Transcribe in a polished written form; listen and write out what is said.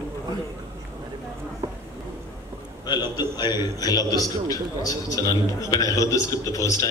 I love the script. When I heard the script the first time.